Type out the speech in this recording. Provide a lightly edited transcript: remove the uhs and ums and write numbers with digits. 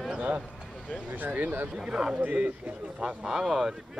Ja. Wir spielen einfach. Ich fahr Fahrrad.